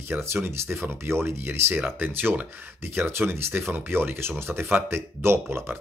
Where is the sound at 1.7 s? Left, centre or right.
Right.